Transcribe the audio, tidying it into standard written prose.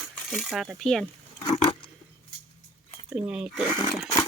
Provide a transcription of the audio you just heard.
เป็นปลาตะเพียน ตัวใหญ่เติบนะจ๊ะ